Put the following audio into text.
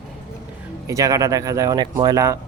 এই জায়গাটা দেখা যায় অনেক ময়লা।